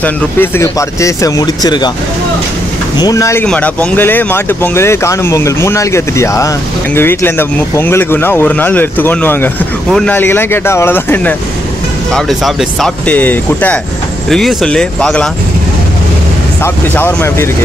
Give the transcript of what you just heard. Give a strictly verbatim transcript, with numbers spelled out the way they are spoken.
ருபீஸுக்கு பர்ச்சேஸை முடிச்சிருக்கான். மூணு நாளைக்கு மாடா பொங்கல், மாட்டு பொங்கல், காணும் பொங்கல், மூணு நாளைக்கு எடுத்துட்டியா? எங்கள் வீட்டில் இந்த பொங்கலுக்குன்னா ஒரு நாள் எடுத்துக்கோன்னு வாங்க, மூணு நாளைக்கெல்லாம் கேட்டால் அவ்வளோதான். என்ன சாப்பிடு சாப்பிடு சாப்பிட்டு குட்டை ரிவ்யூ சொல்லு பார்க்கலாம். சாப்பிட்டு ஷவர்மா எப்படி இருக்கு?